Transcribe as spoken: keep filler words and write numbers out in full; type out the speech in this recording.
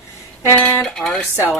And our celery.